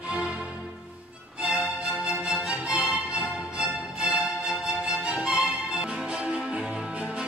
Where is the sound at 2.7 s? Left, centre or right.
Right.